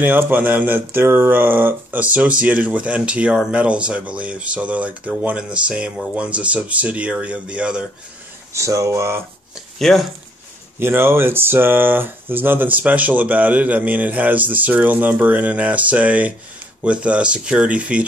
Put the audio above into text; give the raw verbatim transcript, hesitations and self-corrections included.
Up on them that they're uh, associated with N T R Metals, I believe. So they're like they're one in the same, where one's a subsidiary of the other. So uh, yeah, you know, it's uh, there's nothing special about it. I mean, it has the serial number in an assay with a security feature.